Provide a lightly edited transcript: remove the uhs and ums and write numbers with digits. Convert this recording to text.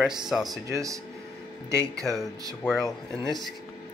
Fresh sausages, date codes. Well, in this